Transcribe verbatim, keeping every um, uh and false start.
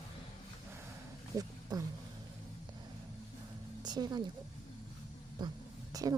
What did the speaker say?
육 번, 칠 번, 육 번, 칠 번.